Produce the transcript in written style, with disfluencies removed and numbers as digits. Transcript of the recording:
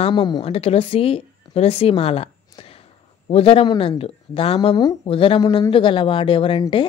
దామము అంటే తులసిమాల. ఉదరమునందు, దామము ఉదరమునందు గలవాడు ఎవరంటే